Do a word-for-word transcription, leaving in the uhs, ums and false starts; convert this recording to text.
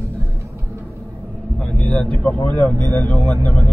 Hindi na Dipaculao, Dinalungan naman.